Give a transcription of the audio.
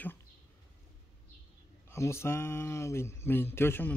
Vamos a 28.